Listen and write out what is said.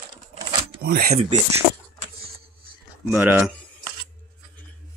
What a heavy bitch. But,